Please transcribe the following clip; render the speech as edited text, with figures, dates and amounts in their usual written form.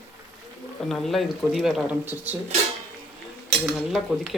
இப்போ நல்லா இது கொதி வர ஆரம்பிச்சிருச்சு. இது நல்லா கொதிக்க.